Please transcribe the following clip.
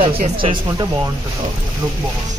చేసుకుంటే బాగుంటుంది, లుక్ బాగుంటుంది.